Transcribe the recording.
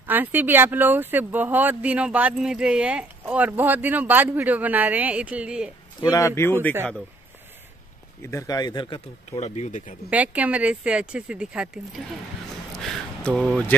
ANSI भी आप लोगों से बहुत दिनों बाद मिल रही है और बहुत दिनों बाद वीडियो बना रहे हैं, इसलिए थोड़ा व्यू दिखा दो इधर का तो थोड़ा व्यू दिखा दो। बैक कैमरे से अच्छे से दिखाती हूँ, ठीक है। तो।